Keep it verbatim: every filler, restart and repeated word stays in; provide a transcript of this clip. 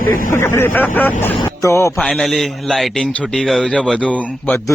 તો finally lighting છૂટી ગયું છે, બધું બધું.